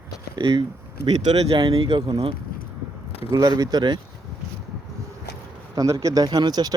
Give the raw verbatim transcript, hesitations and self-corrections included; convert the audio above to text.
এই ভিতরে যায়নি কখনো, এগুলার ভিতরে তাদেরকে দেখানোর চেষ্টা।